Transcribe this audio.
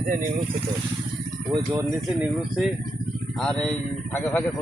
নিংড়ুচ্ছে তো ওই জোর নিচে নিংড়ুচ্ছে, আর এই ফাঁকে ফাঁকে।